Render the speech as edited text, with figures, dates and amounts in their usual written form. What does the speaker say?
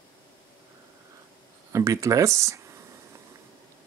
A bit less.